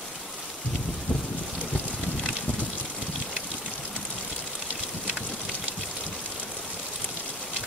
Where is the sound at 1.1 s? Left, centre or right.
Left.